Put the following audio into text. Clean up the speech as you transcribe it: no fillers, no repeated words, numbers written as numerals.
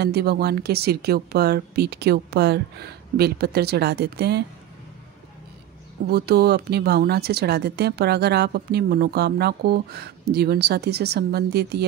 नंदी भगवान के सिर के ऊपर, पीठ के ऊपर बेलपत्र चढ़ा देते हैं। वो तो अपनी भावना से चढ़ा देते हैं, पर अगर आप अपनी मनोकामना को जीवन साथी से संबंधित।